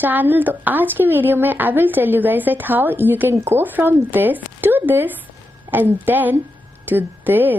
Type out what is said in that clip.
Channel. तो आज के video में I will tell you guys that how you can go from this to this and then to this.